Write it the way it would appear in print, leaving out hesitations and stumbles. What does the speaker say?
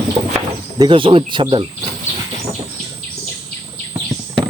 দেখো সুমিত, সাবধান।